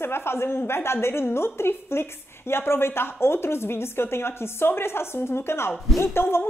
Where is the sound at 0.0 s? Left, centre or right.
Left.